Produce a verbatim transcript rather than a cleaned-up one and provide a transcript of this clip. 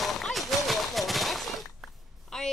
I really love the one. Actually, I.